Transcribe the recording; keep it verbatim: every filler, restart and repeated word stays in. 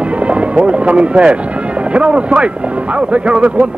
Four's coming fast. Get out of sight. I'll take care of this one.